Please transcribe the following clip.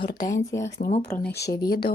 Гортензіях, зніму про них ще відео.